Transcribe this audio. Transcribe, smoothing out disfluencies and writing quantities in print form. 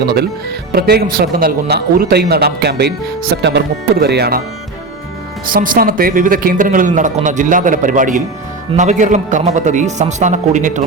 പ്രത്യേകം ശ്രദ്ധ നൽകുന്ന ഒരു തൈ നടാം ക്യാമ്പയിൻ സെപ്റ്റംബർ 30 വരെയാണ്. സംസ്ഥാനത്തെ വിവിധ കേന്ദ്രങ്ങളിൽ നടക്കുന്ന ജില്ലാതല പരിപാടിയിൽ നവകേരളം കർമ്മ പദ്ധതി സംസ്ഥാന കോർഡിനേറ്റർ.